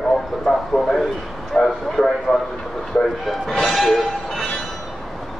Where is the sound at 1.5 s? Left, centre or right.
Left.